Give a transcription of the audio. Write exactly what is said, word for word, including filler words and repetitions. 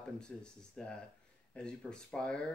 Happens is, is that as you perspire,